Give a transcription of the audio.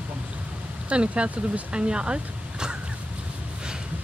Deine Kerze, du bist ein Jahr alt.